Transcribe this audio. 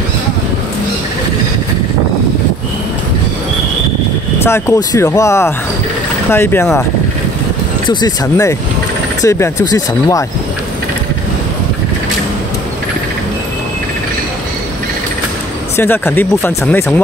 再过去的话，那一边啊就是城内，这边就是城外。现在肯定不分城内城外。